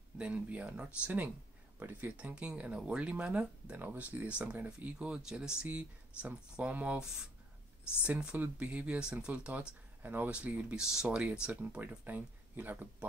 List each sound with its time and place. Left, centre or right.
0.2 s speech: centre
2.1 s speech: centre
8.0 s speech: centre
10.0 s speech: right
10.3 s speech: centre